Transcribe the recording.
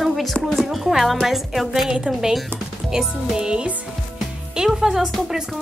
Um vídeo exclusivo com ela, mas eu ganhei também esse mês. E vou fazer umas comprinhas com